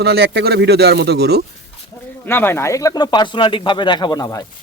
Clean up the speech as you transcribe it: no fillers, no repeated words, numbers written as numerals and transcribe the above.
নাহলে একটা করে ভিডিও দেওয়ার মতো গরু। না ভাই না, এগুলা কোনো পার্সোনালিটি ভাবে দেখাবো না ভাই।